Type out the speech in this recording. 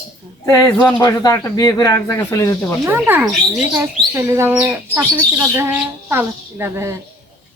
তো এই জোয়ান বয়সে তার একটা বিয়ে করে আরেক জায়গায় চলে যেতে পারতো। না না, বিয়ে করে চলে যাবে, শাশুড়ি কিনা দেহে, তাল কিনা দেহে।